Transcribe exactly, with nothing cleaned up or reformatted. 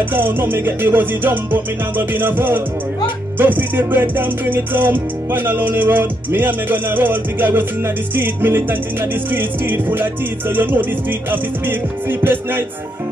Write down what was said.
Town, no me get the buzzy jump, but me not go be no fool. Go feed the bread and bring it home. Pan a lonely road, me and me gonna roll. Figure was inna the street, militant inna the street, street full of teeth, so you know the street of his big sleepless nights.